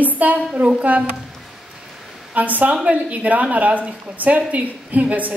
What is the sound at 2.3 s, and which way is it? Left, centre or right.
A woman's voice, right.